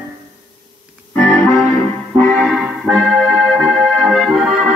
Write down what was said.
(no speech)